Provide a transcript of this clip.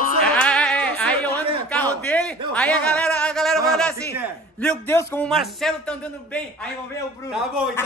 Aí eu ando no carro dele, aí a galera vai olhar assim, meu Deus, como o Marcelo tá andando bem. Aí vão ver o Bruno. Tá bom, então.